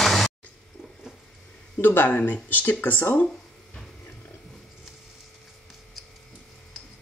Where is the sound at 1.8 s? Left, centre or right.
Left.